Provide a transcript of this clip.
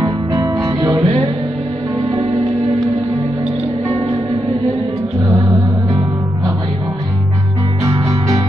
Violeta. Vamos ahí, vamos ahí.